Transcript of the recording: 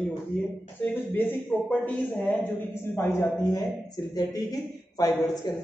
होती है। तो ये कुछ बेसिक प्रॉपर्टीज हैं जो कि किसमें पाई जाती है, सिंथेटिक फाइबर्स के अंदर।